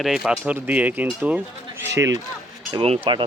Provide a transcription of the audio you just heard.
এই পাথর দিয়ে কিন্তু সিল্ক এবং পাটা।